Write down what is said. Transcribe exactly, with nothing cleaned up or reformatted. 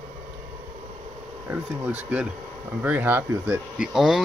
Everything looks good. I'm very happy with it. The only